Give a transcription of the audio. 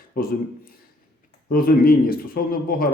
Розумінні стосовно Бога.